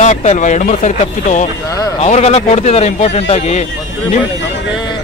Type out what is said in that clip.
ಆಗ್ತಾ ಇಲ್ವಾ? 2-3 ಸರಿ ತಪ್ಪಿತು, ಅವ್ರಿಗೆಲ್ಲ ಕೊಡ್ತಿದ್ದಾರೆ ಇಂಪಾರ್ಟೆಂಟ್ ಆಗಿ. ನಮಗೆ.